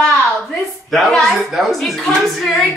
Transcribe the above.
Wow, this, guys, that was it comes very